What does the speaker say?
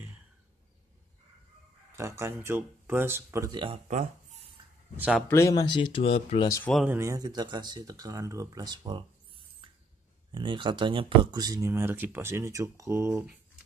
Kita akan coba seperti apa. Supply masih 12 volt ini ya, kita kasih tegangan 12 volt. Ini katanya bagus ini merek kipas ini, cukup.